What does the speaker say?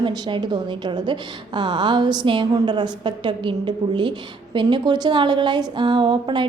മനുഷ്യനായിട്ട് തോന്നിയിട്ടുള്ളത്. ആ ഒരു സ്നേഹമുണ്ട്, റെസ്പെക്റ്റൊക്കെ ഉണ്ട് പുള്ളി. പിന്നെ കുറച്ച് നാളുകളായി ഓപ്പണായിട്ട്.